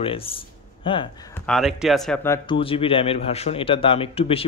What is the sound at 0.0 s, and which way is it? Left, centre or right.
Speech, centre.